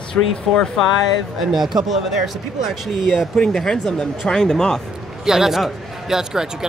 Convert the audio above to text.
3, 4, 5, and a couple over there. So people are actually putting their hands on them, trying them off. Yeah, that's correct. You can